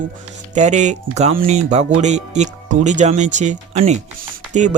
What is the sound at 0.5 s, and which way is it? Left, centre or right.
Speech, right.